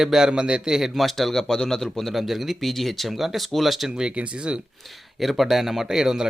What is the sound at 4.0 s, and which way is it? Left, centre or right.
Speech, right.